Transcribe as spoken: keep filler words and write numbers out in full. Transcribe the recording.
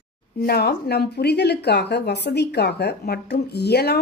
நாம் நம் புரிதலுக்காக, வசதிக்காக மற்றும் இயலாமை.